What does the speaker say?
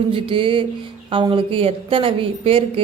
புரிஞ்சுட்டு அவங்களுக்கு எத்தனை பேருக்கு.